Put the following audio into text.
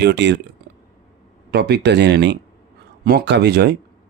ভিডিওটির টপিকটা জেনে নিই। মক্কা বিজয়।